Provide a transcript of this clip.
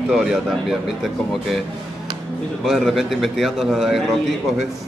Historia también, ¿viste? Es como que vos de repente investigando los daguerrotipos ves